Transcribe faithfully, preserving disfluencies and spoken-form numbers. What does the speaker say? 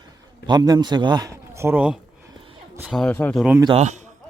밥 냄새가 코로 살살 들어옵니다.